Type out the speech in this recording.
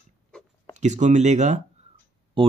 किसको मिलेगा?